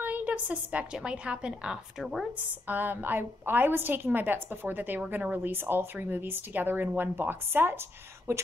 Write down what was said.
of suspect it might happen afterwards. I was taking my bets before that they were going to release all three movies together in one box set, which